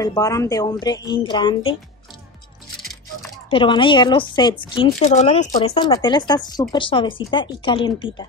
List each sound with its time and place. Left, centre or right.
0.0 s speech: centre
2.8 s music: centre
3.4 s speech: centre